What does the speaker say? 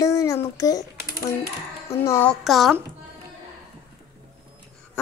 നമുക്ക് ഒന്ന് നോക്കാം.